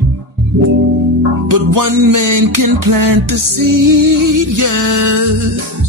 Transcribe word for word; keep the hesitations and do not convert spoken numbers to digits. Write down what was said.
But one man can plant the seed, yes.